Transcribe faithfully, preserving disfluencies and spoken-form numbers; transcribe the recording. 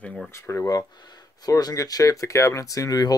Everything works pretty well. Floor's in good shape. The cabinets seem to be holding.